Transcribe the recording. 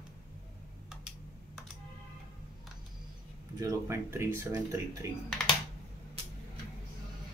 0.3733.